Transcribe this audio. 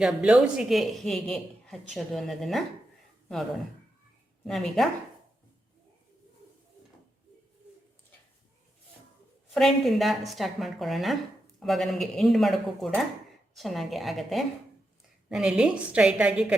ಈಗ ಬ್ಲೌಸಿಗೆ ಹೇಗೆ ಹಚ್ಚೋದು ಅನ್ನೋದನ್ನು ನೋಡೋಣ. ನಾವೀಗ ಫ್ರಂಟಿಂದ ಸ್ಟಾರ್ಟ್ ಮಾಡ್ಕೊಳ್ಳೋಣ. ಆವಾಗ ನಮಗೆ ಎಂಡ್ ಮಾಡೋಕ್ಕೂ ಕೂಡ ಚೆನ್ನಾಗಿ ಆಗುತ್ತೆ. ನಾನಿಲ್ಲಿ ಸ್ಟ್ರೈಟಾಗಿ.